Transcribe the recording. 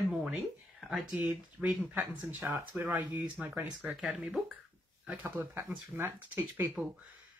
Morning, I did reading patterns and charts where I used my Granny Square Academy book, a couple of patterns from that to teach people.